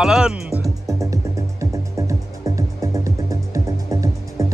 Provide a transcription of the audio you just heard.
Lên.